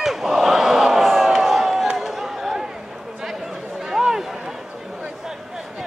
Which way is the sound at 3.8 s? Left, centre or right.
Centre.